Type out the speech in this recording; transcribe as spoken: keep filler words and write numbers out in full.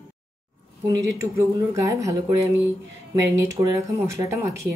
পনিরের টুকরোগুলোর গায়ে ভালো করে আমি ম্যারিনেট করে রাখা মশলাটা মাখিয়ে।